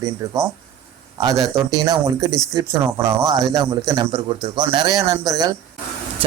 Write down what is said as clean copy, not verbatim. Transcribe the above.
அப்படின்னு இருக்கும். அதை தொட்டிங்கன்னா உங்களுக்கு டிஸ்கிரிப்ஷன் ஓப்பன் ஆகும். அதில் உங்களுக்கு நம்பர் கொடுத்துருக்கோம். நிறையா நண்பர்கள்.